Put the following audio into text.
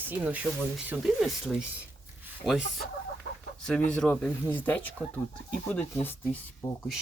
Сіно, щоб вони сюди неслись. Ось собі зроблять гніздечко тут і будуть нестись поки що.